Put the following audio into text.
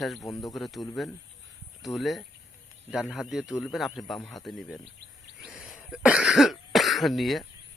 বন্ধ করে তুলবেন, তুলে ডান হাত দিয়ে তুলবেন, আপনি বাম হাতে নেবেন, নিয়ে।